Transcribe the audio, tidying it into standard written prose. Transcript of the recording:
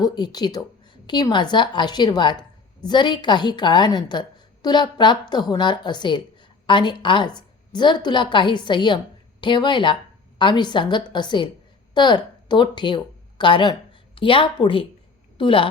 इच्छितो की माझा आशीर्वाद जरी काही काळानंतर तुला प्राप्त होणार असेल आणि आज जर तुला काही संयम ठेवायला आम्ही सांगत असेल तर तो ठेव, कारण यापुढे तुला.